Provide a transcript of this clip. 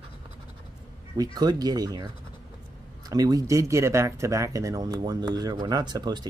We could get it here. I mean, we did get it back-to-back and then only one loser. We're not supposed to